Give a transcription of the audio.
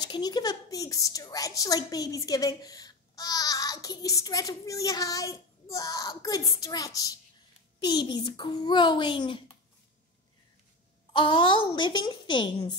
Can you give a big stretch like baby's giving? Can you stretch really high? Good stretch. Baby's growing. All living things.